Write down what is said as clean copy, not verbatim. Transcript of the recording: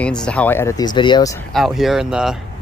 This is how I edit these videos out here in the